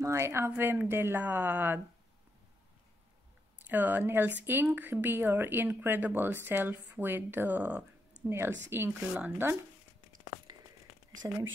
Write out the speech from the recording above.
Mai avem de la Nails Inc. Be Your Incredible Self with Nails Inc. London. Să vedem.